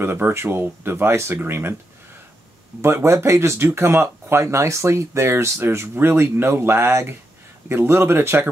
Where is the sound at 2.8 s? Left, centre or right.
Right.